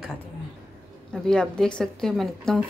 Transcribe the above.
दिखाती हूँ। अभी आप देख सकते हो मैंने एकदम।